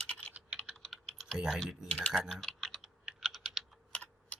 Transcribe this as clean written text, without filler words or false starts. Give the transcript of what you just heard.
ขยายอื่นๆแล้วกันนะครับ